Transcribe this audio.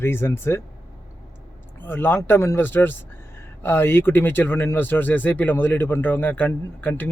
Reasons. Long term investors, equity mutual fund investors, எஸ்ஐபியில் முதலீடு பண்ணுறவங்க.